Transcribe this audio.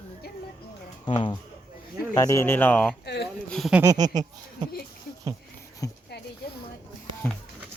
จนหมดนี่เลย ขายดีอีหลีหรอ ขายดีจนหมด.